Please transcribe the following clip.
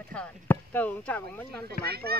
ទៅចាក់បងមិញបានប្រហែលពាន់។